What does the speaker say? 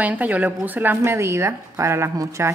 Yo le puse las medidas para las muchachas.